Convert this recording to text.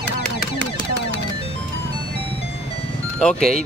Ok.